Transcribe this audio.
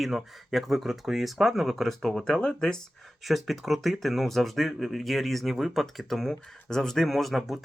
Як викрутку її складно використовувати, але десь щось підкрутити, ну, завжди є різні випадки, тому завжди можна бути.